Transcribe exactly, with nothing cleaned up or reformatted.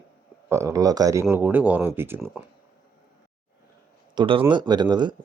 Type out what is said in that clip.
ഉള്ള കാര്യങ്ങൾ കൂടി ഓർമ്മിപ്പിക്കുന്നു. തുടർന്ന് വരുന്നത്.